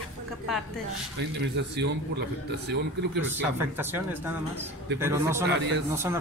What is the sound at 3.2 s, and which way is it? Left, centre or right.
A man's voice, centre.